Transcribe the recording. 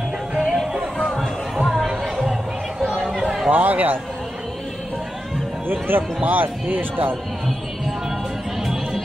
वाह यार, Rudra Kumar tea stall.